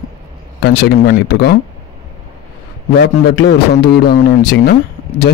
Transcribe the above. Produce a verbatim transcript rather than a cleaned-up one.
Construction பண்ணிகிட்ருக்கோம். வேப்பம்பட்டில் ஒரு சொந்த வீடு வாங்கணும்னு நினச்சிங்கன்னா ஜஸ்ட்.